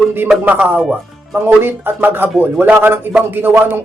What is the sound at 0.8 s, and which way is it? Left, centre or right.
Speech, centre.